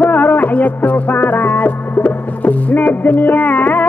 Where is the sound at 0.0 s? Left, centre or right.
Left.